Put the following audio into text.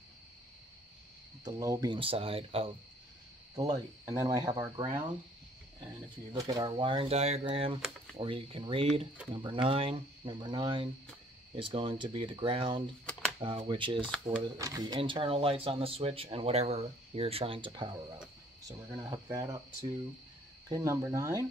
The low beam side of the light. And then I have our ground, and if you look at our wiring diagram, or you can read, number nine is going to be the ground, which is for the internal lights on the switch and whatever you're trying to power up. So we're going to hook that up to pin number 9.